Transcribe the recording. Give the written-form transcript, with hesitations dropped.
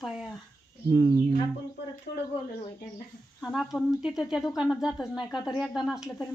पाया. आपण परत थोडं बोललो होय त्यांना. आणि आपण तिथे त्या दुकानात जातच नाही का तर एकदा नसलं तरी.